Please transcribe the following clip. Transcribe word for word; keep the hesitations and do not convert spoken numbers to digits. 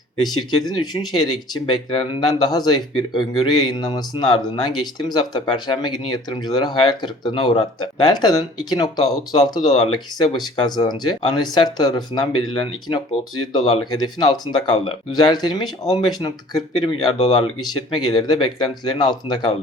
ve şirketin üçüncü çeyrek için beklenenden daha zayıf bir öngörü yayınlamasının ardından geçtiğimiz hafta Perşembe günü yatırımcıları hayal kırıklığına uğrattı. Delta'nın iki nokta otuz altı dolarlık hisse başı kazancı analistler tarafından belirlenen iki nokta otuz yedi dolarlık hedefin altında kaldı. Düzeltilmiş on beş nokta kırk bir milyar dolarlık işletme geliri de beklentilerin altında kaldı.